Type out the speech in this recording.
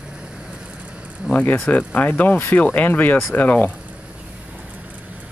Like I said, I don't feel envious at all.